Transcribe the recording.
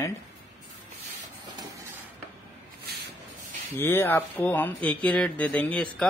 ये आपको हम एक ही रेट दे देंगे इसका।